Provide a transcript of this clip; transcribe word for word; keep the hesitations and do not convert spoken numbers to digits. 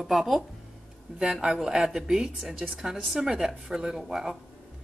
A bubble. Then I will add the beets and just kind of simmer that for a little while.